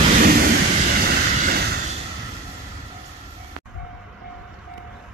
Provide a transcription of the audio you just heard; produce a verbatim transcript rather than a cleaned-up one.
(no speech)